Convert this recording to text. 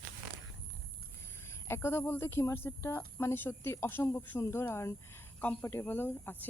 এক কথা বলতে খিমার সেটটা মানে সত্যি অসম্ভব সুন্দর আর কমফোর্টেবলও আছে।